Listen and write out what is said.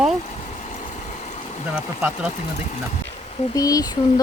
আপনার পাত্র আছে কিনা দেখি না। খুবই সুন্দর।